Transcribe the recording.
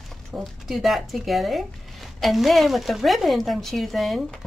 We'll do that together. And then with the ribbons I'm choosing,